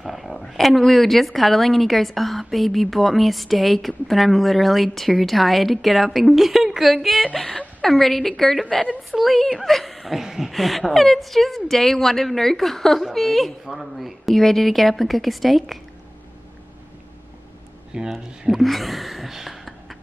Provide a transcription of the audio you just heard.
And we were just cuddling and he goes, oh, babe, you bought me a steak, but I'm literally too tired to get up and cook it. I'm ready to go to bed and sleep. And it's just day one of no coffee. Stop making fun of me. You ready to get up and cook a steak? Do you not just hear what I said?